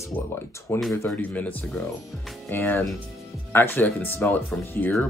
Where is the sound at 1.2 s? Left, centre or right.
Left.